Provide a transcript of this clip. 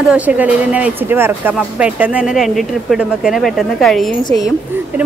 ദോശക്കല്ലിൽ തന്നെ വെച്ചിട്ട് വറുക്കാം. അപ്പോൾ പെട്ടെന്ന് തന്നെ 2 ട്രിപ്പ് ഇടുമ്പോൾ തന്നെ പെട്ടെന്ന് കഴിയുകയും ചെയ്യും. പിന്നെ.